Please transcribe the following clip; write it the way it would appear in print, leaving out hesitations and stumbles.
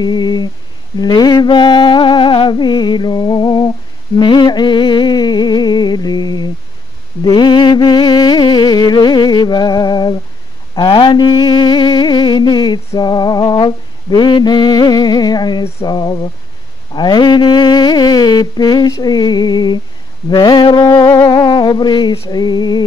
לבבי לא מעילי דיבי לבב אני ניצב בני עשיו עיני פשעי ורוב רשעי.